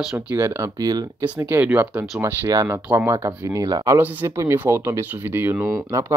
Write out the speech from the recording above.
Ki rèd anpil, ke sneakerhead yo ap tann sou mache a nan 3 mwa k ap vini la. Alò si se premye fwa ou tonbe sou videyo nou, n ap.